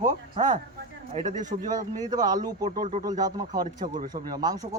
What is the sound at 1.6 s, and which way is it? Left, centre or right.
Speech, centre.